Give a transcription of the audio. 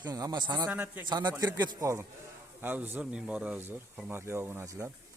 Hamma san'at San'atga kirib ketib qoldim. Ha, uzr, ming bora uzr, hurmatli obunachilar.